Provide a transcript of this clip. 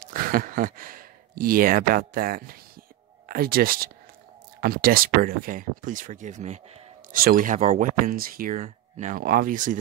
Yeah, about that. I'm desperate, okay? Please forgive me. So we have our weapons here. Now, obviously,